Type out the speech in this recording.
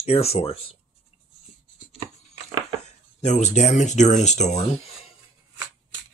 Air Force that was damaged during a storm.